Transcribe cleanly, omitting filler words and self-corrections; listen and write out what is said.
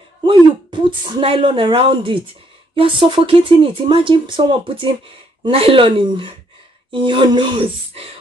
When you put nylon around it, you are suffocating it. Imagine someone putting nylon in your nose.